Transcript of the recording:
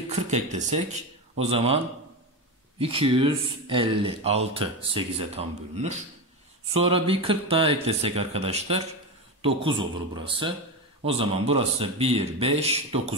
40 eklesek o zaman 256 8'e tam bölünür. Sonra bir 40 daha eklesek arkadaşlar 9 olur burası. O zaman burası 1, 5, 9.